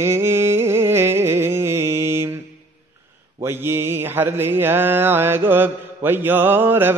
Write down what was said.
וייחר ליעקב וירב.